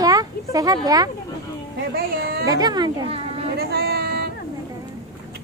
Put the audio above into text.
Ya, sehat ya. Bye bye ya. Dadah, Manda. Dadah sayang.